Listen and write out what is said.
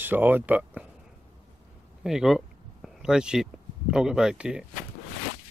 Solid, but there you go. Red sheep. I'll get back to you.